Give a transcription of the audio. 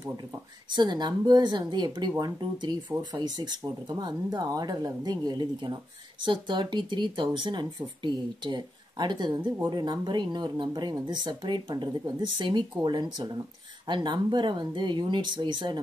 போட்டிருக்கோம். ஸோ இந்த நம்பர்ஸை வந்து எப்படி 1 2 3 4 5 6 போட்டிருக்கோமோ அந்த ஆர்டரில் வந்து இங்கே எழுதிக்கணும். ஸோ 33,058. அடுத்தது வந்து ஒரு நம்பரை இன்னொரு நம்பரையும் வந்து செப்பரேட் பண்ணுறதுக்கு வந்து செமிகோலன் சொல்லணும். அந்த நம்பரை வந்து யூனிட்ஸ் வைஸாக.